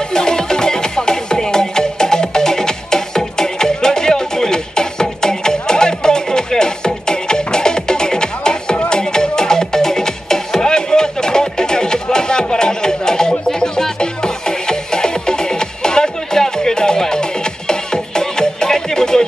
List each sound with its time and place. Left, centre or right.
0.1 s music: centre